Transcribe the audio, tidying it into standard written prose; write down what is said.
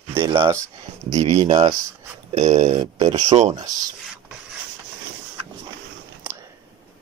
de las divinas personas.